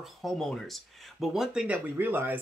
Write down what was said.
Homeowners. But one thing that we realized